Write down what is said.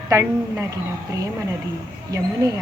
ತಣ್ಣಗಿನ ಪ್ರೇಮ ನದಿ ಯಮುನೆಯ.